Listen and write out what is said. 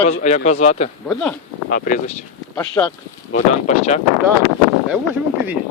А як вас звати? Богдан. А прізвище? Пащак. Богдан Пащак? Так. Я в восьмому під'їзді.